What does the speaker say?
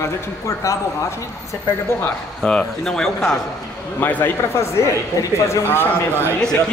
Eu tinha que cortar a borracha e você perde a borracha. Que não é o caso. Mas aí pra fazer, teria que fazer um lixamento nesse aqui.